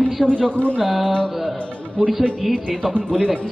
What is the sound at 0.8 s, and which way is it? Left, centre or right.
Mantra, centre.